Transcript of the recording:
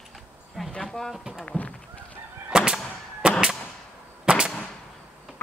Can I jump off or what?